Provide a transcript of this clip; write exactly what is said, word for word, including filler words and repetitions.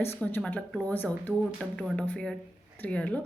కొంచెం అట్లా క్లోజ్ అవుతూ ఉంటాం two and half year three ఇయర్లో.